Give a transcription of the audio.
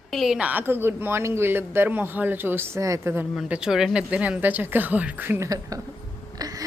నాకు good morning వీళ్ళిద్దరు మొహాలు చూస్తే అవుతుంది అనమాట. చూడండి, ఇద్దరు ఎంత చక్కగా పడుకున్నారు.